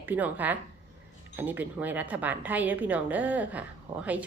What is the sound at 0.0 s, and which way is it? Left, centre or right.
A woman's voice, centre.